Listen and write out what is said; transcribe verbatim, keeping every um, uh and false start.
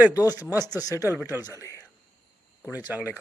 दोस्त मस्त settle beetle झाले. कोणी चांगले.